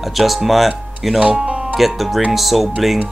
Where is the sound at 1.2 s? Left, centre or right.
Right.